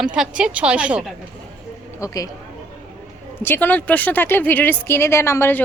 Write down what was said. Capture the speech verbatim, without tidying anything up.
দাম থাকছে ছয়শো। টাকা করে। ওকে, যে কোনো প্রশ্ন থাকলে ভিডিওর স্ক্রিনে দেওয়া নাম্বারে।